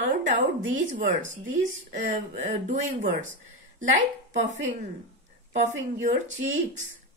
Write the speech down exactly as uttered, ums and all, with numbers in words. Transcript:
Found out these words, these uh, uh, doing words like puffing, puffing your cheeks.